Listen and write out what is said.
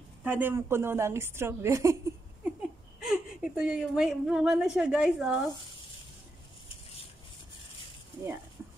Tanim ko noon ang strawberry. Ito yung may bunga na siya, guys, oh. Yeah.